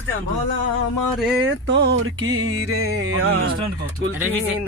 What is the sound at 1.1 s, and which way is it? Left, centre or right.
Speech, centre.